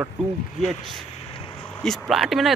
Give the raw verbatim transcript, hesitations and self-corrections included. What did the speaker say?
To be H इस plot में ना।